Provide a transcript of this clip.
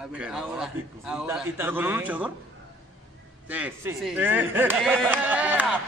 A ver, ahora, ahora. ¿Pero con un luchador? Sí. Sí. Sí.